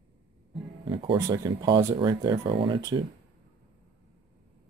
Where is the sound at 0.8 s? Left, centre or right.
Right.